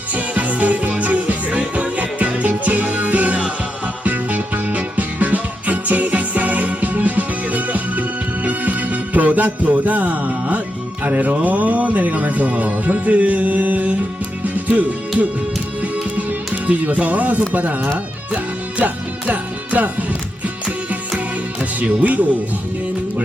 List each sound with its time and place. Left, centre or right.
0.1 s music: right
11.0 s speech: right
14.4 s music: right
16.6 s speech: right
19.3 s speech: right
21.6 s speech: right